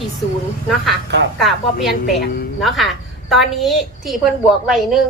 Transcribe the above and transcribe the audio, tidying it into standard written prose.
40 เนาะค่ะ ครับ กะบ่เปลี่ยนแปลงเนาะค่ะ ตอนนี้ที่เพิ่นบวกไว้